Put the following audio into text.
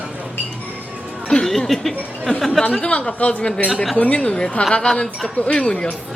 만두만 가까워지면 되는데 본인은 왜 다가가는지 조금 의문이었어.